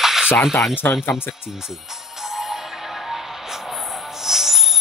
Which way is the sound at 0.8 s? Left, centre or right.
Left.